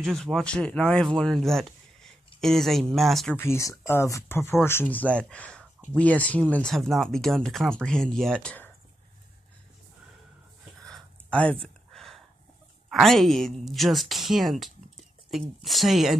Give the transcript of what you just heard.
Just watched it, and I have learned that it is a masterpiece of proportions that we as humans have not begun to comprehend yet. I just can't say.